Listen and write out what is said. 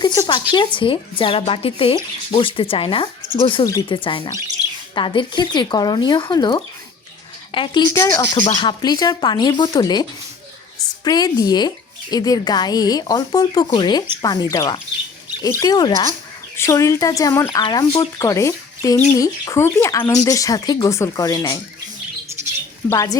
কিছু পাখি আছে যারা বাটিতে বসতে চায় না, গোসল দিতে চায় না। তাদের ক্ষেত্রে করণীয় হলো 1 লিটার অথবা হাফ লিটার পানির বোতলে স্প্রে দিয়ে এদের গায়ে অল্প অল্প করে পানি দেওয়া। এতে ওরা শরীরটা যেমন আরাম বোধ করে, তেমনি খুবই আনন্দের সাথে গোসল করে নেয়। বাজে।